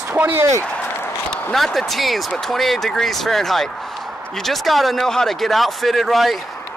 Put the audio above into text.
28, not the teens, but 28 degrees Fahrenheit. You just got to know how to get outfitted right.